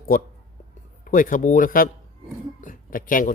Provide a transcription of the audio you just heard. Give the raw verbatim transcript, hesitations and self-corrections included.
กด ถ้วยคาบูนะครับ ตะแคงก่อน